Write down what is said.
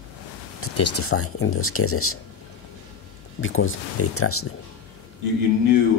To testify in those cases because they trust them. You knew.